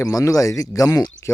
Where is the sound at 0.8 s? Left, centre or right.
Left.